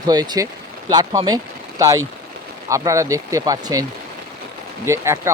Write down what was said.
হয়েছে প্ল্যাটফর্মে, তাই আপনারা দেখতে পাচ্ছেন যে একটা।